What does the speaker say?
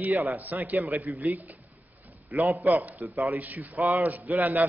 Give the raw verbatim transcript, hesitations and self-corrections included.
La Cinquième République l'emporte par les suffrages de la nation.